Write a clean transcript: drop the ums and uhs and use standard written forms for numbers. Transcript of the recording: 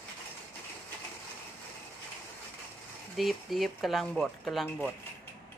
ดริฟดริฟกำลังบดกำลังบด